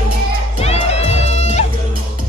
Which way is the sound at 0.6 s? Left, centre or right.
Left.